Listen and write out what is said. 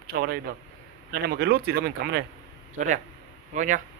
Cho vào đây được. Hay là một cái nút gì đó mình cắm vào đây cho đẹp các bác nhá.